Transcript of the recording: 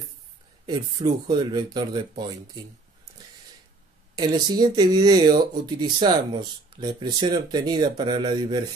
el flujo del vector de Poynting. En el siguiente video utilizamos la expresión obtenida para la divergencia.